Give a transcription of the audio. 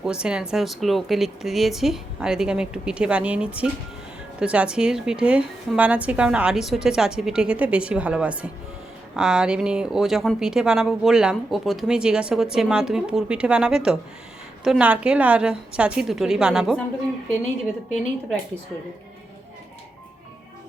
Question অ্যান্সারসগুলো ওকে লিখতে দিয়েছি। আর এদিকে আমি একটু পিঠে বানিয়ে নিচ্ছি। তো চাচির পিঠে বানাচ্ছি, কারণ আরিস হচ্ছে চাচি পিঠে খেতে বেশি ভালোবাসে। আর এমনি ও যখন পিঠে বানাবো বললাম, ও প্রথমেই জিজ্ঞাসা করছে, মা তুমি পুর পিঠে বানাবে তো? তো নারকেল আর চাচি দুটোরই বানাবো। এক্সামটা তুমি পেনেই দিবে তো, পেনেই তো প্র্যাকটিস করবে।